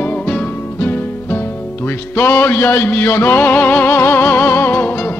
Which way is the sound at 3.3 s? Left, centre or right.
Left.